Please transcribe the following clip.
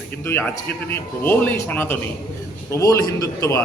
কিন্তু আজকে তিনি প্রবল এই সনাতনী, প্রবল হিন্দুত্ববাদ।